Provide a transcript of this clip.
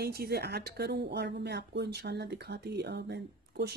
नई चीज़ें ऐड करूं और वो मैं आपको इंशाल्लाह दिखाती, मैं कोशिश।